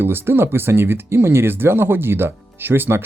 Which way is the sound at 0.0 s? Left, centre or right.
Right.